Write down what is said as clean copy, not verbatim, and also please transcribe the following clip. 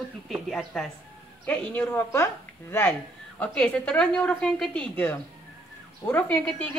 Titik di atas. Okey, ini huruf apa? Zal. Okey, seterusnya huruf yang ketiga. Huruf yang ketiga.